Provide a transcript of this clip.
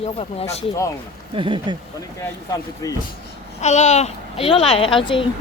ยกแบบมืออาชีพ 92นะตอนนี้แกอายุ34 เอาเลยอายุเท่าไหร่เอาจริง